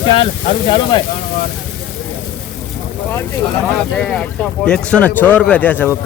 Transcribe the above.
ચાલ, સારું, ચાલો ભાઈ. 106 રૂપિયા થયા છે.